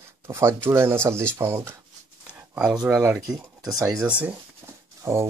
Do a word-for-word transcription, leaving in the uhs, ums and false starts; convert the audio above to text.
তো পাঁচ জোড়া এনে চল্লিশ পাউন্ড। আর জোড়া লাড়কি, এটা সাইজ আছে। ও।